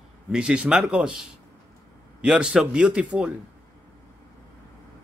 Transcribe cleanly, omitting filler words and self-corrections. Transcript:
Mrs. Marcos, you're so beautiful.